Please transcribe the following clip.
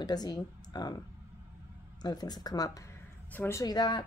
Busy. Other things have come up. So I want to show you that.